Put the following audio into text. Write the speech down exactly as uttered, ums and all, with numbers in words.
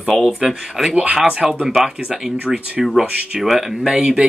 Evolve them. I think what has held them back is that injury to Ross Stewart, and maybe